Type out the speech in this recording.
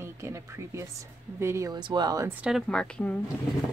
In a previous video as well. Instead of marking